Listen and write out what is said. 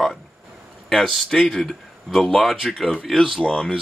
As stated, the logic of Islam is